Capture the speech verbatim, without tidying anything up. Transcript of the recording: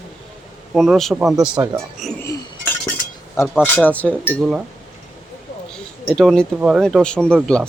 পনেরোশো পঞ্চাশ টাকা। আর পাশে আছে এগুলা, এটাও নিতে পারেন, এটাও সুন্দর গ্লাস।